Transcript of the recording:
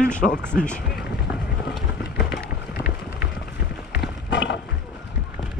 Start war.